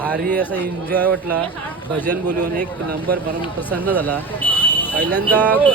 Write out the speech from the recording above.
भारी असा एन्जॉय वाटला. भजन बोलून एक नंबर, म्हणून प्रसन्न झाला पहिल्यांदा.